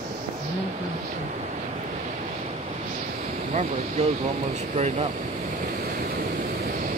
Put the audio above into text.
Remember, it goes almost straight up.